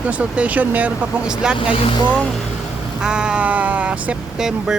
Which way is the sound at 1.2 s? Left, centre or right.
Centre.